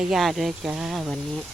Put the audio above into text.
ย่าด้วยจ้าวันนี้